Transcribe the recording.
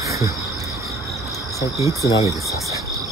最近いつも雨です、朝。